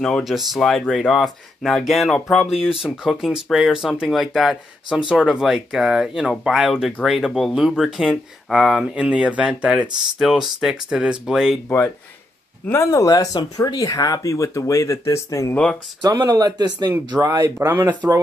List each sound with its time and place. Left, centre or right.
0.0 s speech: centre
10.1 s speech: centre
12.7 s speech: left
15.5 s speech: centre
16.0 s speech: right
18.0 s speech: right